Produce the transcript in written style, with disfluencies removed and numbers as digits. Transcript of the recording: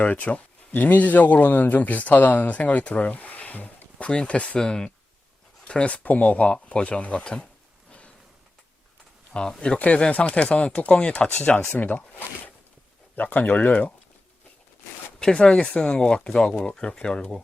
있죠. 이미지적으로는 좀 비슷하다는 생각이 들어요. 쿠인테슨 트랜스포머화 버전 같은. 이렇게 된 상태에서는 뚜껑이 닫히지 않습니다. 약간 열려요. 필살기 쓰는 것 같기도 하고 이렇게 열고.